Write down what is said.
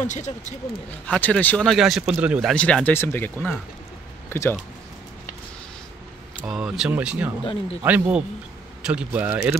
최고입니다. 하체를 시원하게 하실 분들은 요 난실에 앉아 있으면 되겠구나. 그죠? 정말 신기하다. 아니 뭐 저기 뭐야.